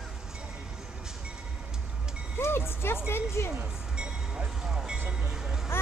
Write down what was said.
Hey, it's just engines.